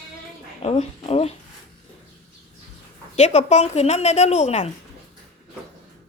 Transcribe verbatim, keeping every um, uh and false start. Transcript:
เอาไว้เอาไว้ เก็บกระป๋องคืนน้ำในเด้อลูกนั่น